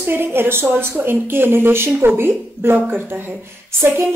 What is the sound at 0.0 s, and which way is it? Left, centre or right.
A woman's voice, right.